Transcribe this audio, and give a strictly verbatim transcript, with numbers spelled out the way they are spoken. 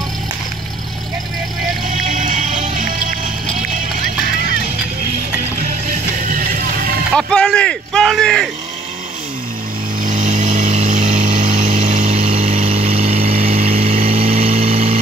A plný, plný!